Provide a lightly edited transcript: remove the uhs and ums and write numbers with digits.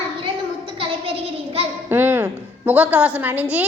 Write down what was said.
2 முத்துக்களை பெறுகிறீர்கள். முகக்கவசம் அணிஞ்சு.